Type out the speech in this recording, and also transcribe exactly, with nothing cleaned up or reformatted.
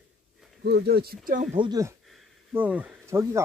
그 저 직장 보조 뭐 저기가.